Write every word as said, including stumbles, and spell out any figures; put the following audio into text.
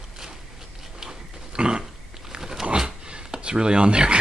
It's really on there.